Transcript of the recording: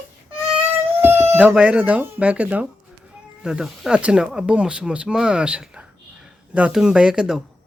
দাও বাইরে দাও, ভাইয়াকে দাও, দাও দাও। আচ্ছা নাও আব্বু, মসু মসু, মাশাল্লাহ। দাও তুমি ভাইয়াকে দাও।